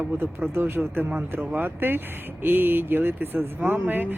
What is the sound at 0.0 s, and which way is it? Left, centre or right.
Speech, right.